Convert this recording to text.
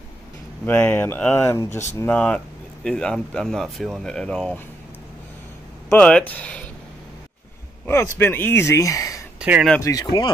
Man, I'm just not, I'm not feeling it at all. But, well, it's been easy tearing up these corner